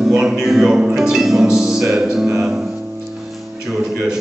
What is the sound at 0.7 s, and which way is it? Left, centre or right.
Music, centre.